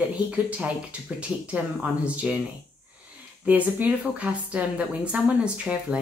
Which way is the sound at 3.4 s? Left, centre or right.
Right.